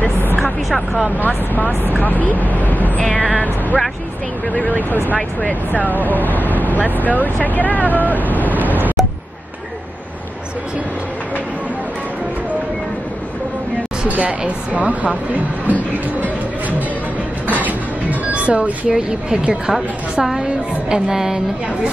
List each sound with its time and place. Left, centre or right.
0.4 s speech: centre
2.0 s speech: left
3.0 s speech: left
4.6 s speech: left
5.7 s speech: left
8.2 s waves: left
14.0 s speech: right
18.3 s a sound: right
18.9 s speech: centre